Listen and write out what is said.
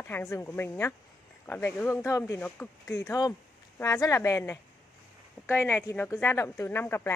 Hàng rừng của mình nhá. Còn về cái hương thơm thì nó cực kỳ thơm, hoa rất là bền này. Cây này thì nó cứ dao động từ 5 cặp lá.